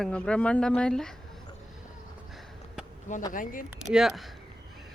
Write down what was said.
பிரம்மாண்டமாக இல்லை? Kann man da reingehen? Yeah.